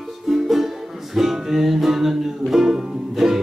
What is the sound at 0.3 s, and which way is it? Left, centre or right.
Music, centre.